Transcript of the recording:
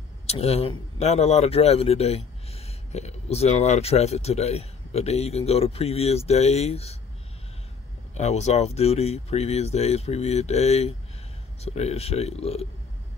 Not a lot of driving today. It was in a lot of traffic today. But then you can go to previous days. I was off duty, previous days, previous day. So they'll show you, look.